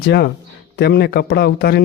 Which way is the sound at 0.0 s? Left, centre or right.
Left.